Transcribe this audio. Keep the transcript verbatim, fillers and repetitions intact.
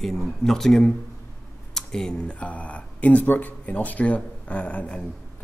In Nottingham, in uh, Innsbruck, in Austria, uh, and, and.